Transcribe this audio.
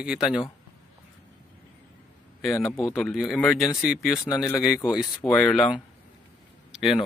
Makikita nyo. Ayan, naputol. Yung emergency fuse na nilagay ko is wire lang. Ayan o.